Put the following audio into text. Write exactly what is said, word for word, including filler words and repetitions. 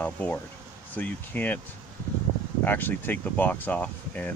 board. So you can't actually take the box off and